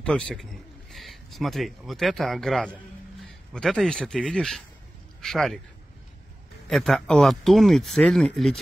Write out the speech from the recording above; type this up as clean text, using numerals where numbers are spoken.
Готовься к ней. Смотри, вот это ограда. Вот это, если ты видишь, шарик. Это латунный цельный.